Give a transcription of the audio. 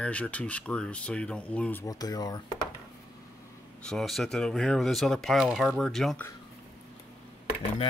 There's your two screws so you don't lose what they are. So I'll set that over here with this other pile of hardware junk. And